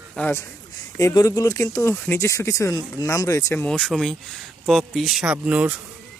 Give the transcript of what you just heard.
আর এই গরুগুলোর কিন্তু নিজস্ব কিছু নাম রয়েছে, মৌসুমি, পপি, শাবনূর।